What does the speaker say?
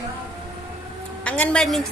అంగన్వాడి నుంచి.